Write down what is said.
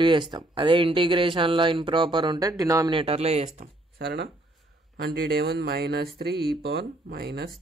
చేస్తాం. అదే ఇంటిగ్రేషన్లో ఇంప్రాపర్ ఉంటే డినామినేటర్లో చేస్తాం, సరేనా? అంటే ఇక్కడ ఏముంది? -3 e power minus.